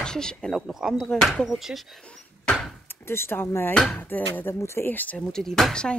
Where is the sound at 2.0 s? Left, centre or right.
Centre.